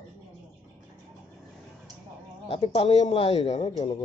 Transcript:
Tapi paling yang mlayu kan iki ono.